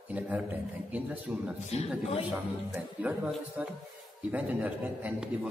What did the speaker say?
In an airplane, and Indradyumna Swami went. He heard about the story, he went in the airplane and he was.